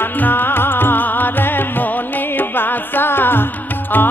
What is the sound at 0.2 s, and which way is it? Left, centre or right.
Music, left.